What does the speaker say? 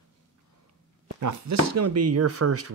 Now, this is going to be your first